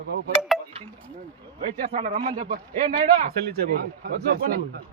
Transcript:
Wait చేస్తాను, రమ్మని చెప్పు. ఏ నాయుడు, వద్దు, పోనీ.